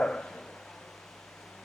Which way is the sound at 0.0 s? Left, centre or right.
Centre.